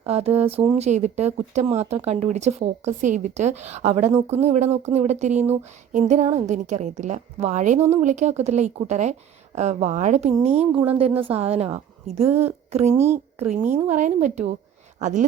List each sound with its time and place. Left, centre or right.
0.0 s a woman's voice: right